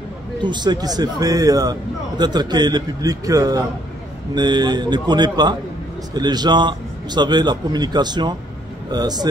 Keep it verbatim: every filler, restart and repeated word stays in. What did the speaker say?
Tout ce qui s'est fait, euh, peut-être que le public euh, ne, ne connaît pas, parce que les gens, vous savez, la communication, euh, c'est